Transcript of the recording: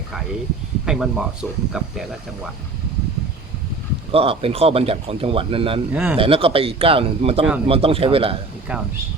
ไขให้มันเหมาะสมกับแต่ละจังหวัด ก็ออกเป็นข้อบัญญัติของจังหวัดนั้นๆแต่นั่นก็ไปอีกก้าวหนึ่งมันต้องใช้เวลา อีกก้าวหนึ่ง